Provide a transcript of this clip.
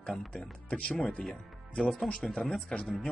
Контент. Так к чему это я? Дело в том, что интернет с каждым днем